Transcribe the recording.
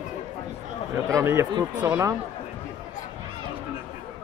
Möter de IFK Uppsala.